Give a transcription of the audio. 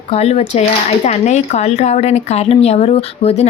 కాళ్ళు వచ్చాయా? అయితే అన్నయ్య కాళ్ళు రావడానికి కారణం ఎవరు? వదిన.